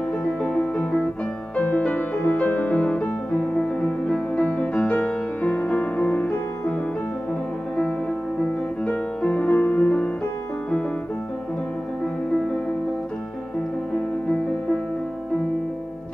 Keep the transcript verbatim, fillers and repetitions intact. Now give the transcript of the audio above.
(no speech)